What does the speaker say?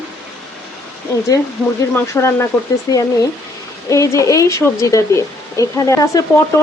এই যে মুরগির মাংস রান্না করতেছি আমি, এই যে এই সবজিটা দিয়ে। এখানে আছে পটল।